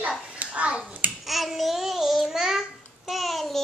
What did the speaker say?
אני אימא.